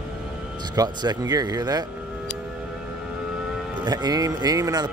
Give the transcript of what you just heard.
Just caught second gear, you hear that? Ain't even on the